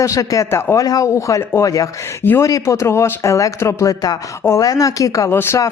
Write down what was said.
Шекета, Ольга Ухаль – одяг, Юрій Потрогош – електроплита, Олена Кікало – шафи.